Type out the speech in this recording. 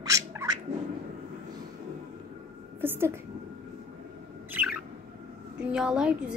Fıstık. Dünyalar güzeli.